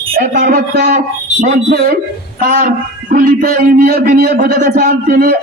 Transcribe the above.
এই পার্বত্য মন্ত্রী তার গুলিতে ইনিয়ে বিনিয়ে বোঝাতে চান তিনি।